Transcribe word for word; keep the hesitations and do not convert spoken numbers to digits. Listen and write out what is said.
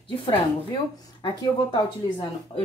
De frango, viu? Aqui eu vou estar utilizando, eu